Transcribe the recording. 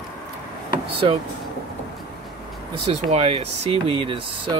So this is why seaweed is so